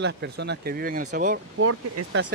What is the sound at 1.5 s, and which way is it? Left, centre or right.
Speech, right.